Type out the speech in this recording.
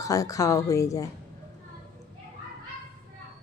খাওয়া হয়ে যায়।